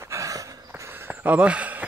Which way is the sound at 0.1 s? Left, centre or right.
Right.